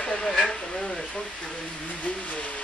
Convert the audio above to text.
Quand même la chose pour éliminer.